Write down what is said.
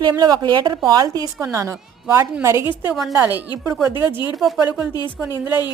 ఫ్లేమ్లో 1 లీటర్ పాలు తీసుకున్నాను. వాటిని మరిగిస్తూ ఉండాలి. ఇప్పుడు కొద్దిగా జీడిపప్పు పలుకులు తీసుకుని ఇందులో ఈ